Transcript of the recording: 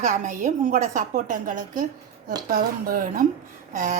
அமையும். உங்களோட சப்போர்ட் எங்களுக்கு எப்பவும் வேணும்.